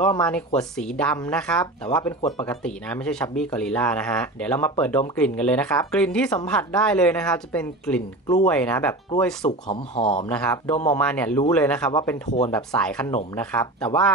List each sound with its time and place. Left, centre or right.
0.6 s speech: centre
9.7 s speech: left
10.2 s speech: centre
11.9 s speech: centre